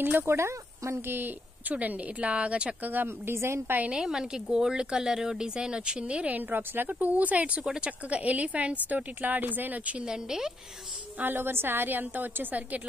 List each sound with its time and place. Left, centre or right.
0.3 s speech: right
1.0 s a woman's voice: right
1.7 s a woman's voice: right
2.8 s speech: right
3.1 s speech: right
3.9 s speech: centre
6.5 s a woman's voice: right
6.9 s a woman's voice: right
10.0 s a woman's voice: centre
11.3 s a woman's voice: right
11.9 s speech: right